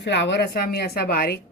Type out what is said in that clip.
Flower असा मी असा बारीक.